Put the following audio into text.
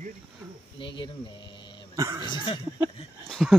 Legerung ne.